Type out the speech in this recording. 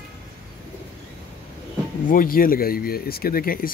वो ये लगाई हुई है। इसके देखें, इस।